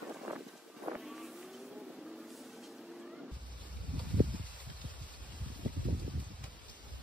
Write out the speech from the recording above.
(no speech)